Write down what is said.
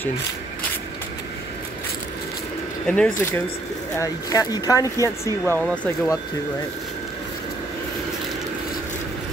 And there's a ghost. You kind of can't see well unless I go up to it.